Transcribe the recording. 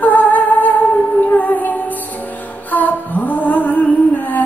Upon.